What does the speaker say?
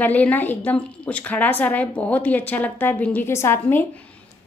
गले ना, एकदम कुछ खड़ा सा रहे, बहुत ही अच्छा लगता है भिंडी के साथ में।